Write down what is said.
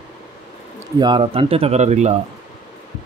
ಯಾರ ತಂಟೆ ತಕರಾರಿಲ್ಲ.